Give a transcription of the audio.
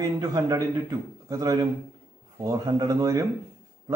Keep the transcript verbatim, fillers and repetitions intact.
Into hundred into two അപ്പോൾ എത്ര വരും? ഫോർ ഹൺഡ്രഡ് എന്ന് വരും.